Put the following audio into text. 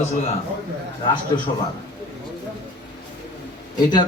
Slogan রাষ্ট্রসভার। এটা।